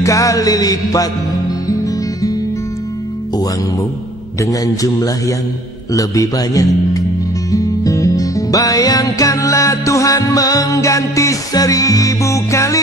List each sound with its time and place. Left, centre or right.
0.0 s music: left
4.4 s music: left